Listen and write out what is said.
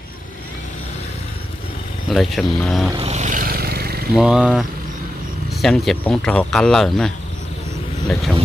Lại chừng mua sang chỉ bông trò cá lợn nè, lại chừng.